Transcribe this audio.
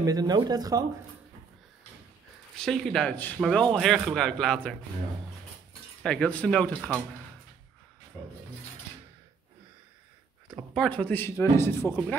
Met een nooduitgang. Zeker Duits, maar wel hergebruik later. Ja. Kijk, dat is de nooduitgang. Wat apart, wat is dit voor gebruik?